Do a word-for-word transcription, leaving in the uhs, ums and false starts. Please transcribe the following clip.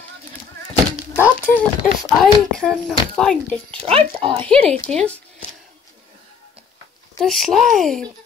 That is if I can find it, right? Oh, here it is. The slime.